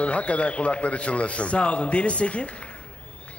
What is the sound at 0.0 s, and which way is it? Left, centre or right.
Speech, left.